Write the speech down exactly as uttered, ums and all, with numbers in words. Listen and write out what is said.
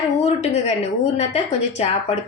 ஊருட்டுங்க கண்ணு, ஊர்னா தான் கொஞ்சம் சாப்பாடு.